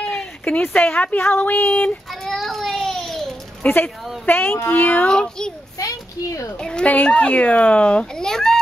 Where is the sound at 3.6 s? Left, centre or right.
Left.